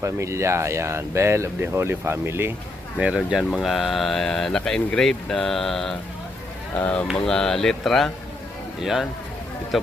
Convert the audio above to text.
Pamilya. Ayan, Bell of the Holy Family. Meron dyan mga naka-engrave na mga letra. Ayan. Ito.